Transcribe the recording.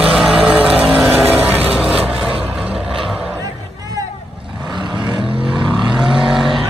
(no speech)